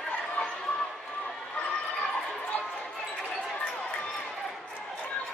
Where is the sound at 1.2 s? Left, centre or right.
Left.